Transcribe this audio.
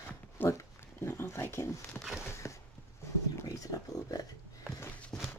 Look, I don't know if I can raise it up a little bit.